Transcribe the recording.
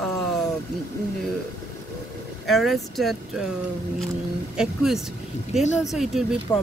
arrested accused, then also it will be